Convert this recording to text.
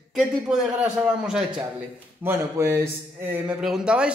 ¿Qué tipo de grasa vamos a echarle? Bueno, pues me preguntabais.